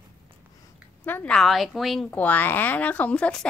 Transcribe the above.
Nó đòi nguyên quả, nó không thích.